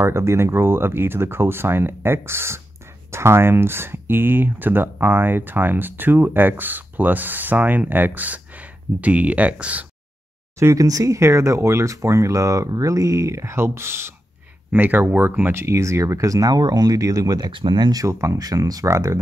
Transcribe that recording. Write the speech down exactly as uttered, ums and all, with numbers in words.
Of the integral of e to the cosine x times e to the I times two x plus sine x dx. So you can see here that Euler's formula really helps make our work much easier because now we're only dealing with exponential functions rather than